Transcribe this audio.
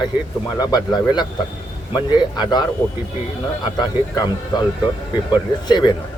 हे तुम्हाला बदलावे लागतात. म्हणजे आधार OTPनं आता हे काम चालतं पेपरलेस सेवेनं.